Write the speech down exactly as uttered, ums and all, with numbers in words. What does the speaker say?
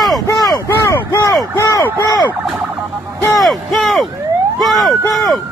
Go, go, go, go, go, go, go, go, go.